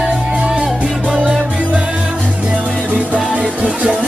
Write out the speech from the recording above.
People everywhere, now everybody put your